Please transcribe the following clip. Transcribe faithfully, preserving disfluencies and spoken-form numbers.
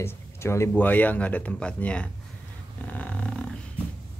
Kecuali buaya nggak ada tempatnya. Nah.